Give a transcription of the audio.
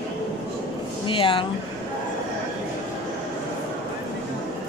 Miyang.